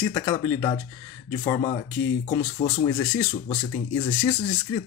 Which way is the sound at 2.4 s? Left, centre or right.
Left.